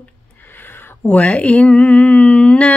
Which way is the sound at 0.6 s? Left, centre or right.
Left.